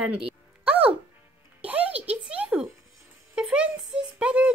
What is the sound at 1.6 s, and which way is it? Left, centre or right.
A child's voice, centre.